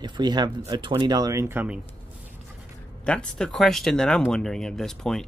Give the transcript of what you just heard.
If we have a $20 incoming. That's the question that I'm wondering at this point.